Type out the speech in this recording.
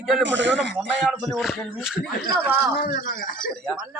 கேள்விப்பட்டிருக்கிறேன், முன்னையான்னு சொல்லி ஒரு கேள்வி. அப்படியா?